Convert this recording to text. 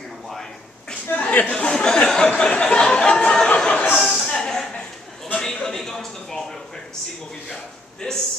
Gonna lie. Well, let me go into the vault real quick and see what we've got. This.